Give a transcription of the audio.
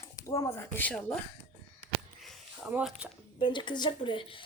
Bulamaz inşallah. Ama bence kızacak buraya.